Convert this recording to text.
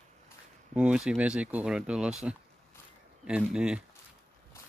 Uusi vesikuuro tulossa. En niin.